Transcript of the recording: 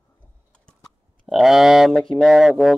Mickey Mantle, Gold.